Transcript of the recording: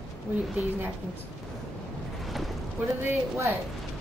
They use napkins. What are they, what?